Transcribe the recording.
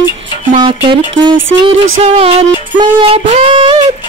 माँ करके सिर सवारी। मैया।